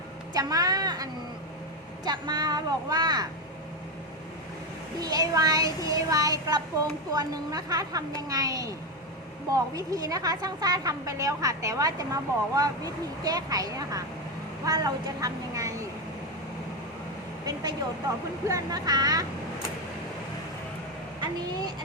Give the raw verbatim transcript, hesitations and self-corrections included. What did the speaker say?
จะมาอัน จะมาบอกว่า DIY DIY กระโปรงตัวหนึ่งนะคะทำยังไง บอกวิธีนะคะ ช่างซ่าทำไปแล้วค่ะ แต่ว่าจะมาบอกว่าวิธีแก้ไขนะคะ ว่าเราจะทำยังไง เป็นประโยชน์ต่อเพื่อนๆนะคะ อันนี้